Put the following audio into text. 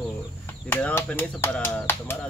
Si le daba permiso para tomar.